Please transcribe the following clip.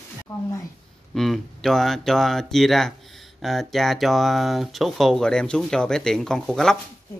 Con này. Ừ, cho chia ra. Cha cho số khô rồi đem xuống cho bé Tiện con khô cá lóc.